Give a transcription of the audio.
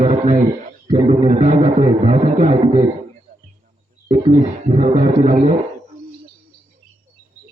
नाही, चेंडू निर्धाव जातो. धावसंख्या आहे तिथे 21 फलकावरती लागले.